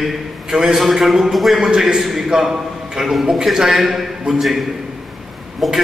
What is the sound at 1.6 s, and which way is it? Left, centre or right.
A man's voice, centre.